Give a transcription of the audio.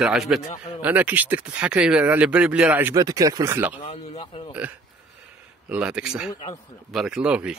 عجبت أنا كي شفتك تضحك على بالي بلي راه عجباتك راك في الخلا. الله يعطيك الصحة، بارك الله فيك.